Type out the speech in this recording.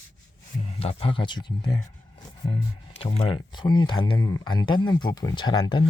나파 가죽인데 정말 손이 닿는 안 닿는 부분, 잘 안 닿는.